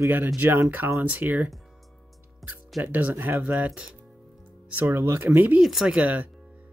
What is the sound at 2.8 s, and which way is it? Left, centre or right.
Speech, right.